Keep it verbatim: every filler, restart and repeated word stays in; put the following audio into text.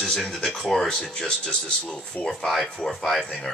Into the chorus, it just just this little four five four five thing. Or.